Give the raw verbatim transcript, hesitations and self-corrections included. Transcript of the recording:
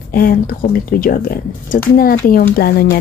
And to commit with you again. So, tingnan natin yung plano niya.